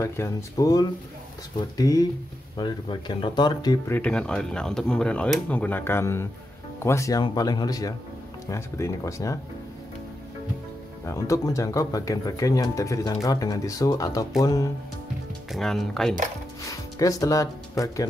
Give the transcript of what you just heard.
Bagian spool, terus body, lalu di bagian rotor diberi dengan oil. Nah, untuk memberikan oil menggunakan kuas yang paling halus ya. Nah, seperti ini kuasnya. Nah, untuk menjangkau bagian-bagian yang tidak bisa dijangkau dengan tisu ataupun dengan kain. Oke, setelah bagian